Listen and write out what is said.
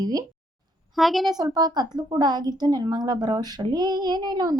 ಹಾಗೆಯೇ ಸ್ವಲ್ಪ ಕತ್ಲು ಕೂಡ ಆಗಿತ್ತು ನೆಲಮಂಗಲ ಬರೋ ಅಷ್ಟರಲ್ಲಿ. ಏನೂ ಇಲ್ಲ, ಒಂದು.